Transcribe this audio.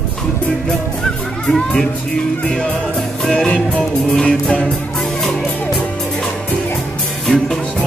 With the God who gives you the eye, let him hold you tight. You can smile.